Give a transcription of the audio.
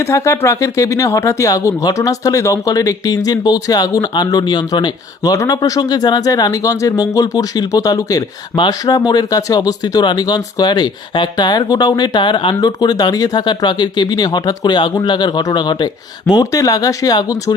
থাকা ট্রাকের কেবিনে হঠাৎই আগুন। ঘটনাস্থলে দমকলের একটি ইঞ্জিন পৌঁছে আগুন আনল নিয়ন্ত্রণে। ঘটনা প্রসঙ্গে জানা যায়, রানীগঞ্জের মঙ্গলপুর শিল্প তালুকের মাসরা মোড়ের কাছে অবস্থিত রানীগঞ্জ স্কোয়ারে এক টায়ার গোডাউনে টায়ার আনলোড করে দাঁড়িয়ে থাকা ট্রাকের কেবিনে হঠাৎ করে আগুন লাগার ঘটনা ঘটে। মুহূর্তে লাগা সে আগুন ছড়িয়ে।